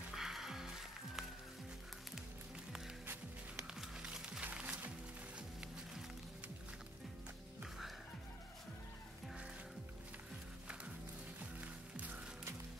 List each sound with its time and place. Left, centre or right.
0.1 s music: centre
3.7 s music: centre
11.6 s music: right